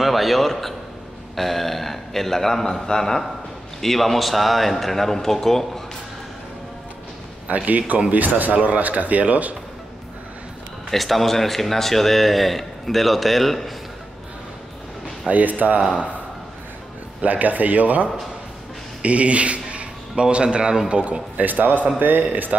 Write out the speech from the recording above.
Nueva York, en la Gran Manzana, y vamos a entrenar un poco aquí con vistas a los rascacielos. Estamos en el gimnasio del hotel. Ahí está la que hace yoga y vamos a entrenar un poco. Está bastante, está